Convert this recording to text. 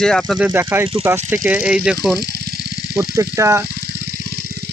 যে আপনাদের দেখায় একটু কাছ থেকে, এই দেখুন প্রত্যেকটা।